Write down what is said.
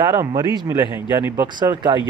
मरीज मिले हैं, यानी बक्सर का।